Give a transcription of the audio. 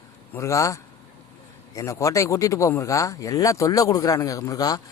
முருகா, என்னை கோட்டையை கூட்டிகிட்டு போ முருகா. எல்லாம் தொல்லை கொடுக்குறானுங்க முருகா.